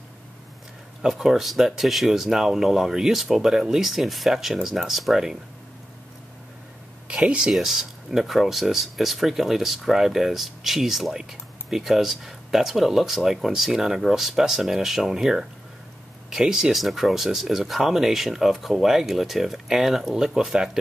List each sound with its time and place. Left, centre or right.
1.0 s speech: centre
7.2 s speech: centre